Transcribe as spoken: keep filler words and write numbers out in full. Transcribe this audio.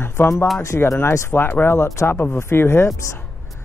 Fun box, you got a nice flat rail up top of a few hips.